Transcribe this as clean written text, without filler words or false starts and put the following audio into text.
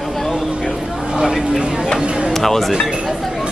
How was it?